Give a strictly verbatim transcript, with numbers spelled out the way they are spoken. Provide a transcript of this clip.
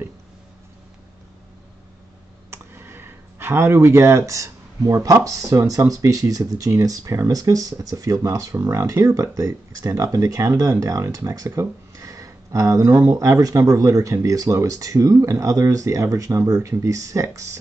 How do we get more pups? So in some species of the genus Peromyscus, it's a field mouse from around here, but they extend up into Canada and down into Mexico. Uh, the normal average number of litter can be as low as two, and others the average number can be six.